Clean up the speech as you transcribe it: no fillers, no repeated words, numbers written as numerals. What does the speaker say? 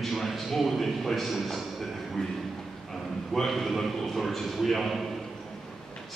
Interact more with these places, that if we work with the local authorities, we are.